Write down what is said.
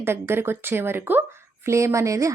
దగ్గరకు వచ్చే వరకు ఫ్లేమ్ అనేది.